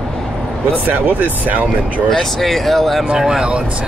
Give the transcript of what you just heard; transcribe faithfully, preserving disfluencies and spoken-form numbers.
What's that? What is salmon, George? S A L M O N.